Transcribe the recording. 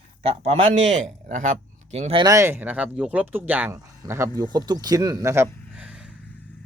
กะประมาณนี้นะครับ เก๋งภายในนะครับ อยู่ครบทุกอย่างนะครับ อยู่ครบทุกชิ้นนะครับ